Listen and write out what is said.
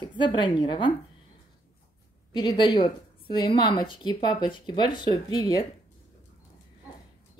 Забронирован. Передает своей мамочке и папочке большой привет.